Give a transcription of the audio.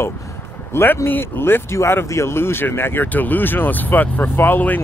Let me lift you out of the illusion that you're delusional as fuck for following